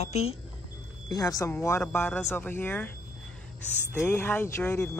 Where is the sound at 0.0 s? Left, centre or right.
Left.